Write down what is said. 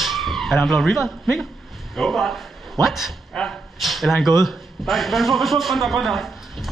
Er der en blå revive, Mikkel? Jo, bare. What? Ja. Eller er han gået? Nej, hvad så, grøn der, grøn der.